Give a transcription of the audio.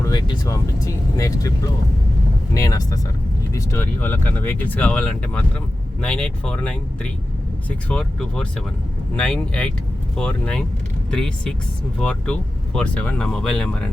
Vehicles పంపించి next ట్రిప్లో నేను వస్తా సార్. ఇది స్టోరీ. వాళ్ళకన్నా వెహికల్స్ కావాలంటే మాత్రం 9849364247, 9849364247 నా మొబైల్ నెంబర్ అండి.